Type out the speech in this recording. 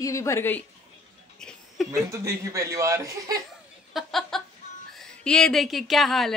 ये भी भर गई। मैंने तो देखी पहली बार। ये देखिए क्या हाल है।